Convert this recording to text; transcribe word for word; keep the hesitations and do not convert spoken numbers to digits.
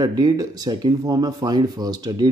Did second form है, find first है। Did.